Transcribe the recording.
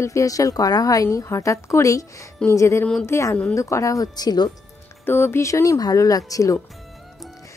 Facial করা হয়নি, হঠাৎ করেই নিজেদের মধ্যে আনন্দ করা হচ্ছিল, তো ভীষণই ভালো লাগছিল।